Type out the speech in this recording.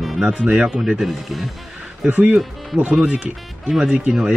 夏のエアコン入れてる時期ね。で、冬、もうこの時期、今時期のエ